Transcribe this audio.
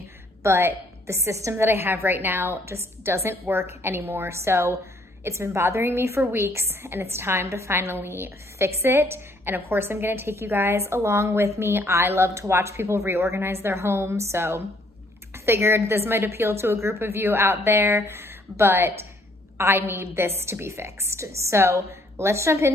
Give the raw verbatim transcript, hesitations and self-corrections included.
But the system that I have right now just doesn't work anymore. So it's been bothering me for weeks and it's time to finally fix it. And of course, I'm gonna take you guys along with me. I love to watch people reorganize their homes, so I figured this might appeal to a group of you out there, but I need this to be fixed. So let's jump in.